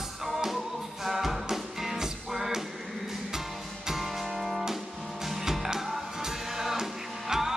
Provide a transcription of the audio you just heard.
Soul felt its worth. I've lived.